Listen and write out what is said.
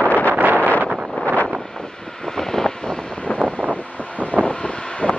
(no speech)